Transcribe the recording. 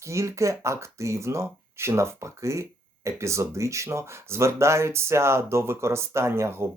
Наскільки активно чи навпаки епізодично звертаються до використання.